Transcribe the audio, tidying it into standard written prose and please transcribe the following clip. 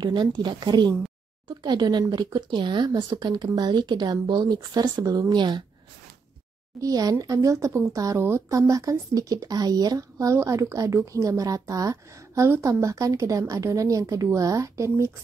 Adonan tidak kering. Untuk adonan berikutnya, masukkan kembali ke dalam bowl mixer sebelumnya. Kemudian, ambil tepung taro, tambahkan sedikit air, lalu aduk-aduk hingga merata, lalu tambahkan ke dalam adonan yang kedua dan mix.